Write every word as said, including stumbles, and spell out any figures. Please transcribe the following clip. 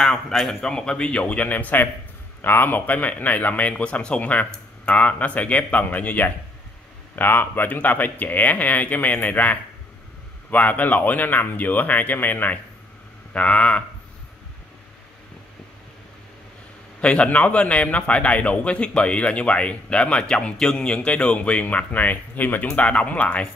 Đây Thịnh có một cái ví dụ cho anh em xem. Đó, một cái này là main của Samsung ha. Đó, nó sẽ ghép tầng lại như vậy. Đó, và chúng ta phải chẻ hai cái main này ra. Và cái lỗi nó nằm giữa hai cái main này. Đó. Thì Thịnh nói với anh em nó phải đầy đủ cái thiết bị là như vậy để mà chồng chân những cái đường viền mạch này khi mà chúng ta đóng lại.